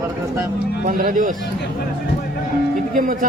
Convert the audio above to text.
15 दिवस. किती किंमत?